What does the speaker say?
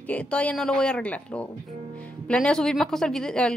Que todavía no lo voy a arreglar. Planeo subir más cosas al